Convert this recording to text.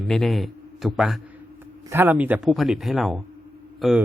แน่ๆ ถูกปะ ถ้าเรามีแต่ผู้ผลิตให้เรา เออ